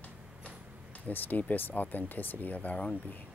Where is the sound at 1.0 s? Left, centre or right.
Left.